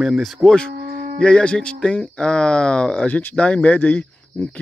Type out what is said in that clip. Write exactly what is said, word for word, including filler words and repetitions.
Nesse cocho. E aí a gente tem a, a gente dá em média aí um quilo.